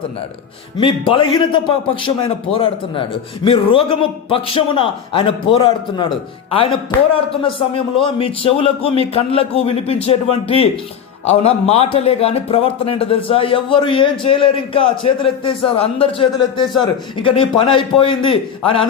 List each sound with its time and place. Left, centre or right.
0.8 s a man's voice: centre